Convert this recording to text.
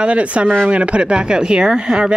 Now that it's summer, I'm going to put it back out here. Our